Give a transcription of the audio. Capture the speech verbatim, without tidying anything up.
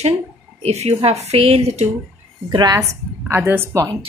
If you have failed to grasp others' point.